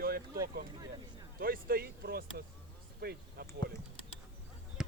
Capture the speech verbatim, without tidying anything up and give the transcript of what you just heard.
Його як током б'є. Той стоїть просто, спить на полі.